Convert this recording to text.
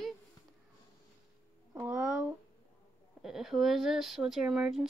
Hello? Who is this? What's your emergency?